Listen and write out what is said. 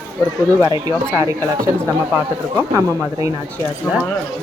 ஒரு புது variety of saree collections நம்ம பார்த்துட்ருக்கோம் நம்ம மதுரை நாச்சியார்ஸில்.